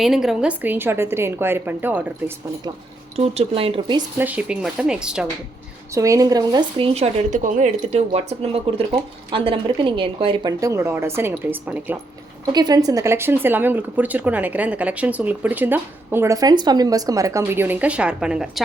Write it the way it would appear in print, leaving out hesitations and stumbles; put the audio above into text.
வேணுங்கிறவங்க ஸ்க்ரீன்ஷாட் எடுத்துகிட்டு என்கொயரி பண்ணிட்டு ஆர்டர் ப்ளேஸ் பண்ணிக்கலாம். ₹2999 plus shipping மட்டும் எக்ஸ்ட்ரா வரும். ஸோ வேணுங்கிறவங்க ஸ்க்ரீன்ஷாட் எடுத்துக்கோங்க. எடுத்துகிட்டு வாட்ஸ்அப் நம்பர் கொடுத்துருக்கோம். அந்த நம்பருக்கு நீங்கள் என்கொயரி பண்ணிட்டு உங்களோட ஆர்டர்ஸை நீங்கள் ப்ளேஸ் பண்ணிக்கலாம். ஓகே ஃப்ரெண்ட்ஸ், இந்த கலெக்ஷன்ஸ் எல்லாமே உங்களுக்கு பிடிச்சிருக்கும்னு நினைக்கிறேன். இந்த கலெக்ஷன்ஸ் உங்களுக்கு பிடிச்சிருந்தா உங்களோட ஃப்ரெண்ட்ஸ், ஃபேமிலி மெம்பர்ஸ்க்கு மறக்காம வீடியோ லிங்கை ஷேர் பண்ணுங்கள்.